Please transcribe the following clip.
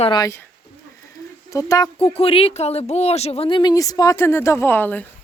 Сарай. То так кукурікали, Боже, вони мені спати не давали.